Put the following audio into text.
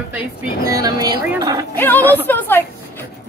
Face beaten in. I mean, It almost smells like.